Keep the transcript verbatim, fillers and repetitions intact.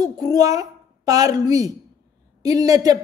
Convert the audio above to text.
Croit par lui. Il n'était.